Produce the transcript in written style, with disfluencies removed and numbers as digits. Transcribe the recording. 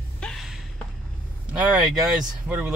All right, guys, what are we